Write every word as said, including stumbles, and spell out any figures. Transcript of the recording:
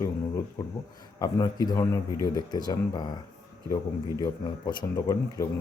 অনুরোধ করব, আপনারা কী ধরনের ভিডিও দেখতে চান বা কীরকম ভিডিও আপনারা পছন্দ করেন, কীরকম।